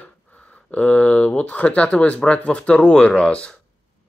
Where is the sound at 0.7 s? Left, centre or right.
Left.